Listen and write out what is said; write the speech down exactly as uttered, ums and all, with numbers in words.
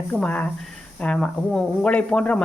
ம உங்களை போன்ற.